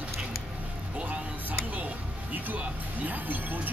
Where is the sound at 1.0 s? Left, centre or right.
Right.